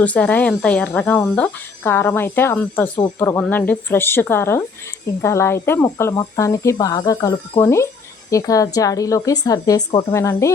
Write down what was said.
చూసారా ఎంత ఎర్రగా ఉందో కారం అయితే, అంత సూపర్గా ఉందండి ఫ్రెష్ కారం. ఇంకా అలా అయితే ముక్కలు మొత్తానికి బాగా కలుపుకొని ఇక జాడీలోకి సర్దేసుకోవటమేనండి.